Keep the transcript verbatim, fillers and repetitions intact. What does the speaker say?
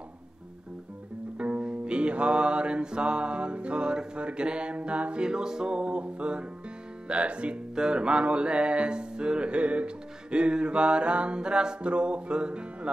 Vi har en sal för förgrämda filosofer. Där sitter man och läser högt ur varandras strofer.